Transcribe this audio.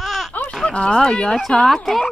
Oh, you're talking?